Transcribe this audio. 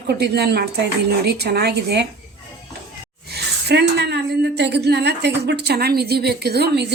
ಕೊಟ್ಟಿದ್ದು ನಾನು ಮಾಡ್ತಾಯಿದ್ದೀನಿ ನೋಡಿ, ಚೆನ್ನಾಗಿದೆ ಫ್ರೆಂಡ್. ನಾನು ಅಲ್ಲಿಂದ ತೆಗೆದ್ನಲ್ಲ, ತೆಗೆದ್ಬಿಟ್ಟು ಚೆನ್ನಾಗಿ ಮಿದಿಬೇಕಿದು. ಮಿದಿ.